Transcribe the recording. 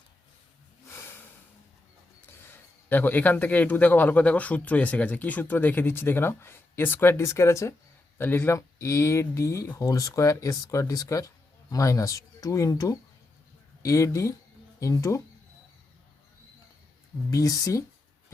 দেখো, এখান থেকে এইটুকু দেখো, ভালো করে দেখো, সূত্র এসে গেছে। কি সূত্র দেখে দিচ্ছি, দেখে নাও। এ square D square আছে, তাহলে লিখলাম AD whole square A square D square minus two into AD into BC।